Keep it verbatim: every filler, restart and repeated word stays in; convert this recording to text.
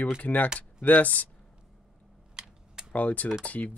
You would connect this probably to the T